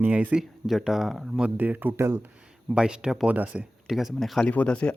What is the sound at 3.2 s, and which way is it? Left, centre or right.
Speech, right.